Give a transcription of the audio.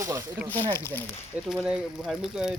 গছ এইটো কি কাৰণে ৰাখিছে এনেকে? এইটো মানে ভাৰ্মি।